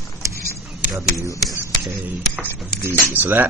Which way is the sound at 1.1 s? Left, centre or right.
Left.